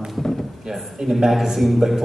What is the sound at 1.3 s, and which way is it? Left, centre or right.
Speech, centre.